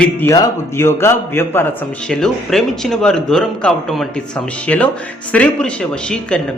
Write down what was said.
విద్య, ఉద్యోగ, వ్యాపార సమస్యలు, ప్రేమించిన వారు దూరం కావటం వంటి సమస్యలు, స్త్రీ పురుష వశీకరణం.